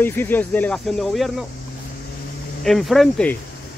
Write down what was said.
Edificio es delegación de gobierno. Enfrente.